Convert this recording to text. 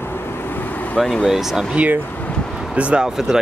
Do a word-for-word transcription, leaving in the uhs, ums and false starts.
But anyways, I'm here. This is the outfit that I